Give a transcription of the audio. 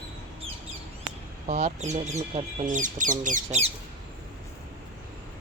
பார்க்கில் இருந்து கட் பண்ணி எடுத்துகிட்டு வந்து வச்சேன்.